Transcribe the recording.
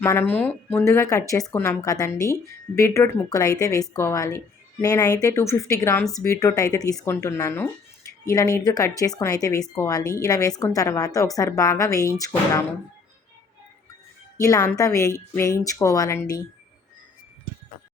మనము ముందుగా కట్ చేసుకున్నాం కదండి బీట్రూట్ ముక్కలు అయితే వేసుకోవాలి. నేనైతే 250 గ్రామ్స్ బీట్రూట్ అయితే తీసుకుంటున్నాను. ఇలా నీట్గా కట్ చేసుకుని అయితే వేసుకోవాలి. ఇలా వేసుకున్న తర్వాత ఒకసారి బాగా వేయించుకుందాము. ఇలా అంతా వేయించుకోవాలండి.